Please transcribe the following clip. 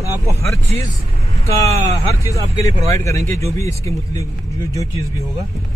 आपको हर चीज़ आपके लिए प्रोवाइड करेंगे, जो भी इसके मुतलिक जो चीज़ भी होगा।